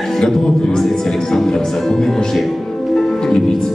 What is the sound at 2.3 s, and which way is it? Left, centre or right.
Music, centre.